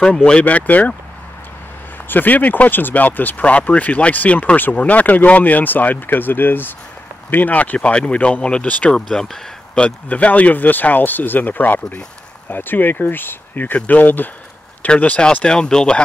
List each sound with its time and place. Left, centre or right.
0.3 s speech: left
2.0 s speech: left
8.9 s speech: centre
10.0 s speech: left
15.4 s speech: centre